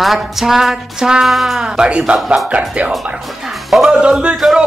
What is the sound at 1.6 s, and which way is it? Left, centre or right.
Speech, centre.